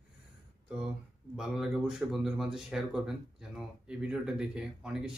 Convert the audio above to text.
তো ভালো লাগে অবশ্যই বন্ধুদের মাঝে শেয়ার করবেন, যেন এই ভিডিওটা দেখে অনেকে।